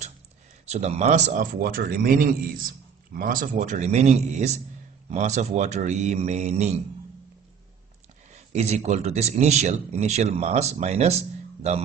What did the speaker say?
So the mass of water remaining is, mass of water remaining is equal to this initial mass minus the